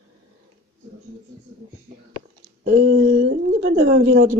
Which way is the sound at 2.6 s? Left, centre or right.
Right.